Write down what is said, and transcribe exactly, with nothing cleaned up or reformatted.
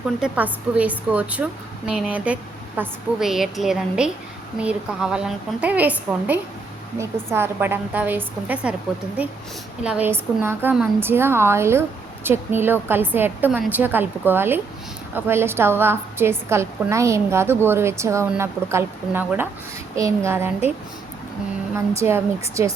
కుంటే పసుపు వేసుకోవచ్చు. నేనైతే పసుపు వేయట్లేదండి, మీరు కావాలనుకుంటే వేసుకోండి. మీకు సరిపడంతా వేసుకుంటే సరిపోతుంది. ఇలా వేసుకున్నాక మంచిగా ఆయిల్ చట్నీలో కలిసేటట్టు మంచిగా కలుపుకోవాలి. ఒకవేళ స్టవ్ ఆఫ్ చేసి కలుపుకున్నా ఏం కాదు, గోరువెచ్చగా ఉన్నప్పుడు కలుపుకున్నా కూడా ఏం కాదండి. మంచిగా మిక్స్ చేసు.